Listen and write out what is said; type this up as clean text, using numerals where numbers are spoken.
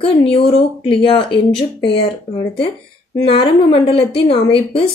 Neuroglia என்று பெயர். அடுத்து நரம்பு மண்டலத்தின் அமைப்பு.